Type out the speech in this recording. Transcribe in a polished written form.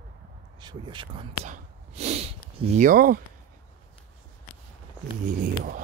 Súlyos kanca. Jó. Jó.